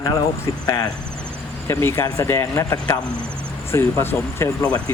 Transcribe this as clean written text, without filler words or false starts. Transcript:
2568 จะมีการแสดงนาฏกรรมสื่อผสมเชิงประวัติ